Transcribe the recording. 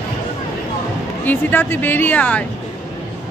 ঈশিতা তুই বেরিয়ে আয়।